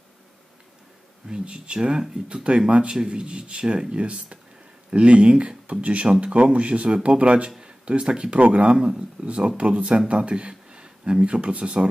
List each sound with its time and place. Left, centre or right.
1.3 s speech: right
5.7 s speech: right
6.0 s speech: centre
6.3 s speech: right
8.7 s speech: right